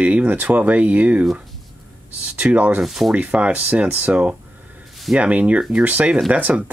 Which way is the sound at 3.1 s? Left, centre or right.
Right.